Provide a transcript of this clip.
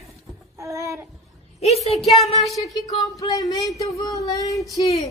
Galera, isso aqui é a marcha que complementa o volante.